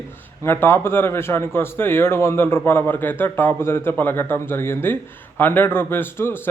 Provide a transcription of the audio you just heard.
ఇంకా టాప్ ధర విషయానికి వస్తే 700 రూపాయల వరకు అయితే టాప్ ధర అయితే పలకటం జరిగింది. 100 rupees to.